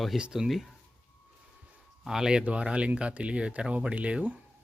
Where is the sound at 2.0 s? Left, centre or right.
Centre.